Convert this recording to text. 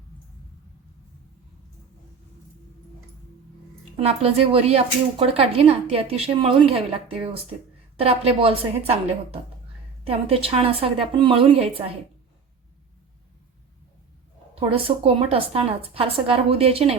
पण आपलं जे वरी आपली उकड काढली ना ती अतिशय मळून घ्यावी लागते व्यवस्थित, तर आपले बॉल्स हे चांगले होतात. त्यामध्ये छान असं अगदी आपण मळून घ्यायचं आहे. थोडंसं कोमट असतानाच, फारसं गार होऊ द्यायचे नाही.